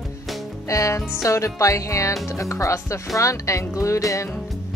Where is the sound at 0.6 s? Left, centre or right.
Left.